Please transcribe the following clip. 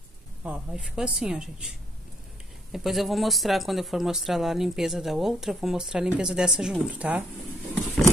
Ó, aí ficou assim, ó, gente. Depois eu vou mostrar, quando eu for mostrar lá a limpeza da outra, eu vou mostrar a limpeza dessa junto, tá?